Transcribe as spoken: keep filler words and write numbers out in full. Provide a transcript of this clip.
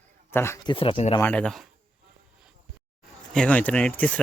चला, तिसरा पिंजरा मांडायचा. हे का मित्रांनो, तिसरा.